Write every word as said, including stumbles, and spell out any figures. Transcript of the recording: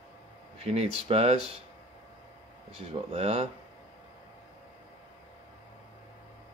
If you need spares, this is what they are.